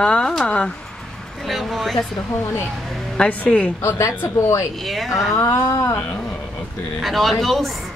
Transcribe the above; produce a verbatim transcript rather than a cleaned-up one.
Ah. Hello, boy. Because of the horn it. I see. Oh, that's a boy. Yeah. Ah. Oh, okay. And all those.